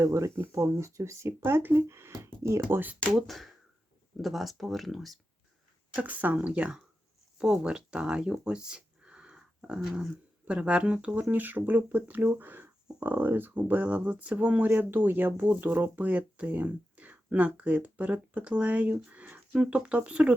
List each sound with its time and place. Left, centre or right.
0.0 s speech: right
2.6 s speech: right
3.1 s speech: centre
6.0 s speech: right